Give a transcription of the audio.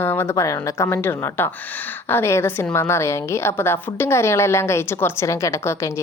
വന്ന് പറയണുണ്ട്, കമൻറ്റ് ഇടണം കേട്ടോ, അത് ഏത് സിനിമ എന്ന് അറിയാമെങ്കിൽ. അപ്പോൾ ദാ ഫുഡും കാര്യങ്ങളെല്ലാം കഴിച്ച് കുറച്ച് നേരം കിടക്കുകയൊക്കെ.